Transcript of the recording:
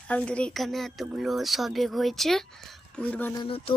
আমাদের এখানে এতগুলো সবে হয়েছে পুকুর বানানো। তো।